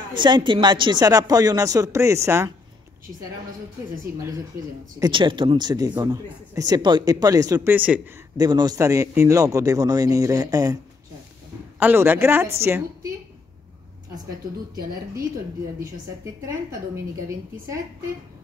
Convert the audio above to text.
Senti, ma ci sarà poi una sorpresa? Ci sarà una sorpresa, sì, ma le sorprese non si dicono. E certo, non si dicono. E poi le sorprese devono stare in loco, devono venire. Certo. Allora, grazie. Aspetto tutti all'Ardito il 17:30, domenica 27.